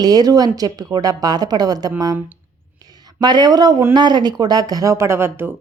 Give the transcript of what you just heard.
లేరు అని చెప్పి కూడా బాధపడవద్దమ్మా. మరెవరో ఉన్నారని కూడా గర్వపడవద్దు.